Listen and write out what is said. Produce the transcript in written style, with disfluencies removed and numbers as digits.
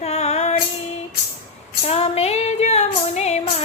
થાળી, તમે જમો ને.